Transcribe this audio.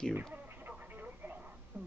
You.